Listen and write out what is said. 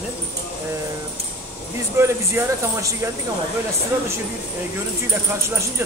Biz böyle bir ziyaret amaçlı geldik ama böyle sıra dışı bir görüntüyle karşılaşınca.